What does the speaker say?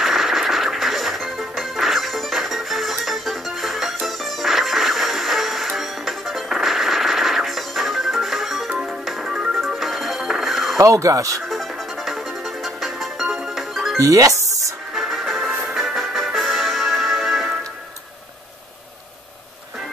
Oh gosh. Yes!